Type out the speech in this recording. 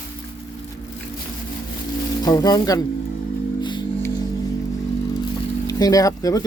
เขาพร้อมกัน เพียงใดครับเกิดมา